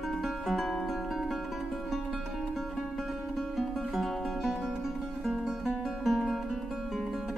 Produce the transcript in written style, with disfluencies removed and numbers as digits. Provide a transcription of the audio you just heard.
(no speech)